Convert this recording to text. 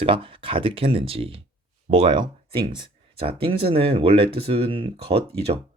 가 가득했는지. 뭐가요? Things. 자, things는 원래 뜻은 것이죠.